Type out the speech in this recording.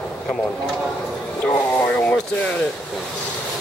Come on. Oh, I almost had it.